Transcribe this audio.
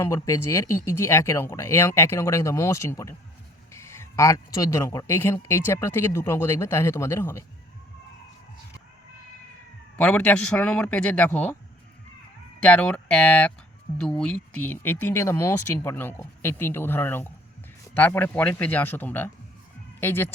নম্বর পেজের এই যে একের অঙ্কটা, এই একের অঙ্কটা কিন্তু মোস্ট ইম্পর্টেন্ট। আর 14 অঙ্ক, এই চ্যাপ্টার থেকে দুটো অঙ্ক দেখবে, তাহলে তোমাদের হবে। পরবর্তী 116 নম্বর পেজের দেখো 13-র 1, 2, 3, এই তিনটে কিন্তু মোস্ট ইম্পর্টেন্ট অঙ্ক, এই তিনটে উদাহরণের অঙ্ক। তারপরে পরের পেজে আসো তোমরা, এই যে।